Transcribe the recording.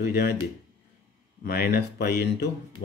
ఇదేమైంది? Minus pi into.